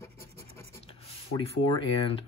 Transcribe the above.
44 and